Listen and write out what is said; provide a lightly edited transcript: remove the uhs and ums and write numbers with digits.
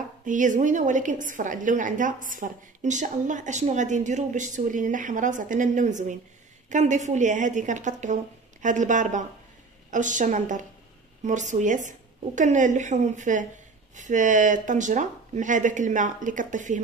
هي زوينة ولكن صفراء، اللون عندها صفر. ان شاء الله اشنو غادي نديرو باش تولي لنا حمراء وتعطينا اللون زوين؟ كنضيفوا ليها هذه، كنقطعوا هاد الباربه او الشمندر مرصويات وكنلوحوهم في الطنجره مع داك الماء اللي كطيب فيه.